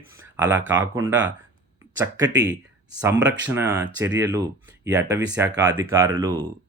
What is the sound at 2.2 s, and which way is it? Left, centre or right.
Speech, right.